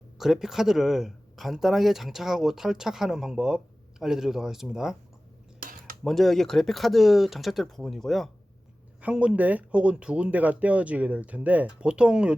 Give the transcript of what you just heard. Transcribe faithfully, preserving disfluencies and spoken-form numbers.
그래픽카드를 간단하게 장착하고 탈착하는 방법 알려드리도록 하겠습니다. 먼저 여기 그래픽카드 장착될 부분이고요. 한 군데 혹은 두 군데가 떼어지게 될 텐데 보통.